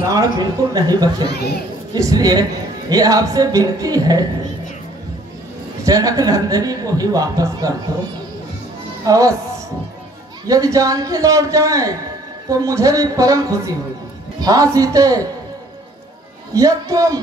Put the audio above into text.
प्राण बिल्कुल नहीं बचेंगे। इसलिए ये आपसे विनती है, जनक नंदिनी को ही वापस कर दो। अवश्य, यदि जानकी लौट जाएं तो मुझे भी परम खुशी होगी। हाँ सीते, यदि तुम।